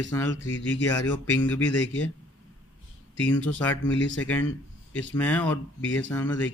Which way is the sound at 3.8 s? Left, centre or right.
Left.